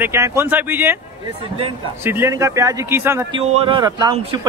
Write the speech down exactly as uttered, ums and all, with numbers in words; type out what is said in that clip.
क्या है, कौन सा बीज है? ये सिडलैंड का। सिडलैंड का प्याज किसान साथियों और रतलाम।